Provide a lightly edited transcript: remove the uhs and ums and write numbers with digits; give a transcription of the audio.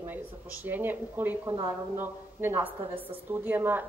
Imaju zapošljenje, ukoliko naravno ne nastave sa studijama.